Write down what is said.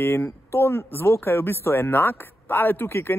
In ton zvoka je v bistvu enak, tale tukaj, ki